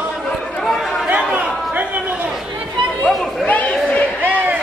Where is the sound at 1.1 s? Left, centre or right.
Right.